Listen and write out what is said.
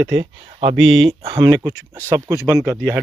थे, अभी हमने सब कुछ बंद कर दिया है।